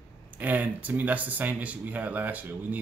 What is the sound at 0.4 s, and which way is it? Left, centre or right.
Speech, right.